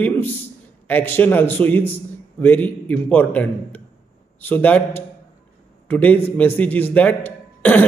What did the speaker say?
Action also is very important. So that today's message is that.